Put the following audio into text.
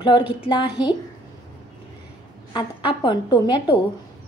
Flower घेतला आहे. आता आपण टोमॅटो.